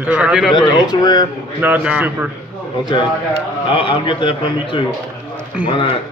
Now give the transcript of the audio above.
I get up early. Ultra rare? No, it's super. Okay. I'll get that from you too. Why not?